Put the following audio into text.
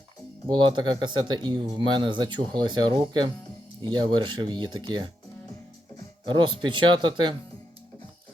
Була така касета, і в мене зачухалися руки. І я вирішив її таки розпечатати.